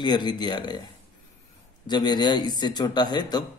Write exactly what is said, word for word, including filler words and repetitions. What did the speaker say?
Clearly दिया गया है। जब एरिया इससे छोटा है तब।